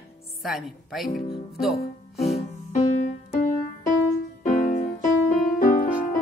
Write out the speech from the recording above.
Сами. Поехали. Вдох.